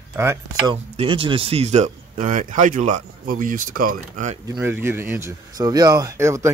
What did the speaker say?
All right, so the engine is seized up. All right, hydrolock, what we used to call it. All right, getting ready to get the engine. So if y'all ever think